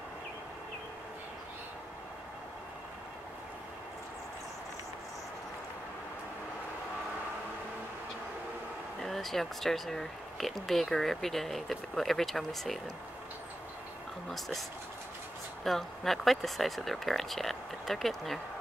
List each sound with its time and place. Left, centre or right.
9.0 s speech: centre
15.6 s speech: centre